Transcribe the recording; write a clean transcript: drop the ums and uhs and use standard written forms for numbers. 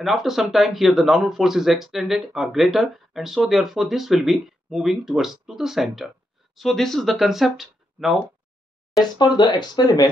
And after some time here the normal force is extended or greater, and so therefore this will be moving towards to the center. So this is the concept. Now as per the experiment,